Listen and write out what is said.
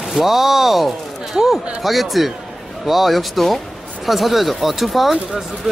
Wow. 후, 바게트. 와, 역시 또 사줘야죠. 2 pound?